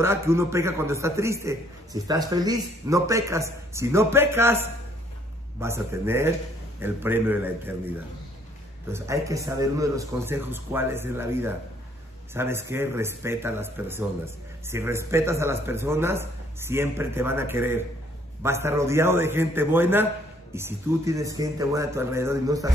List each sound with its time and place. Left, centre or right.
0.0 s a man's voice: centre
8.9 s speech: centre